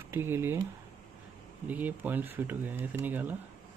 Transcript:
के लिए देखिए पॉइंट फिट हो गया, ऐसे निकाला।